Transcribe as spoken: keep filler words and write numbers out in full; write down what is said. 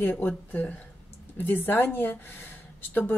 От вязания, чтобы